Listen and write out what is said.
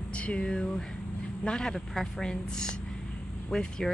To not have a preference with your